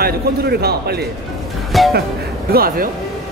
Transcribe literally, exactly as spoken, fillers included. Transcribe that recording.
가야죠. 컨트롤을 가, 빨리. 그거 아세요?